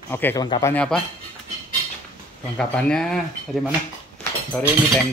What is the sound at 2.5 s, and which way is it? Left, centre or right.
Speech, centre.